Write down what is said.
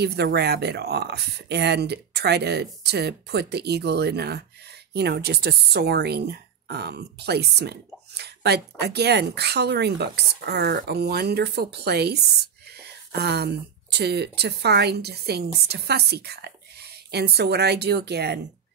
The rabbit off and try to put the eagle in a, you know, just a soaring placement. But again, coloring books are a wonderful place to find things to fussy cut. And so what I do again,